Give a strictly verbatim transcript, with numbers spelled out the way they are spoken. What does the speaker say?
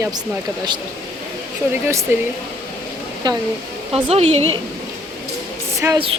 Yapsın arkadaşlar. Şöyle göstereyim. Yani pazar yeri sel su.